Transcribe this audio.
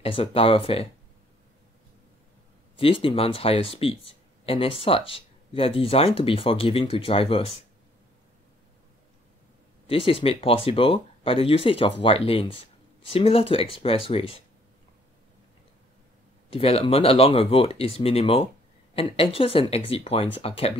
as a thoroughfare. This demands higher speeds, and as such, they are designed to be forgiving to drivers. This is made possible by the usage of wide lanes, similar to expressways. Development along a road is minimal, and entrance and exit points are kept